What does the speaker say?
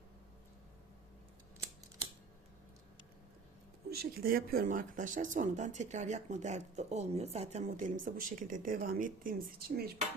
Bu şekilde yapıyorum arkadaşlar. Sonradan tekrar yakma derdi de olmuyor. Zaten modelimize bu şekilde devam ettiğimiz için mecbur.